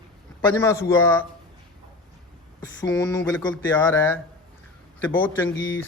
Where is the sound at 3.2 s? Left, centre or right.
Centre.